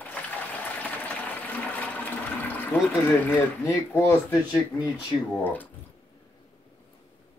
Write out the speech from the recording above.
Тут уже нет ни косточек, ничего.